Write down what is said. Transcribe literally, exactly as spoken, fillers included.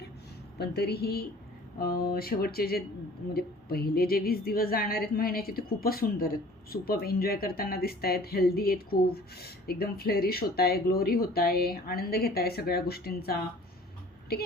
पण तरीही शेवटचे जे म्हणजे पहिले जे वीस दिवस जाणार आहेत महिन्याचे, ते खूपच सुंदर आहेत. सुपर एन्जॉय करताना दिसत आहेत, हेल्दी आहेत खूप, एकदम फ्लरिश होत आहे, ग्लोरी होत आहे, आनंद घेत आहे सगळ्या गोष्टींचा. ठीक आहे.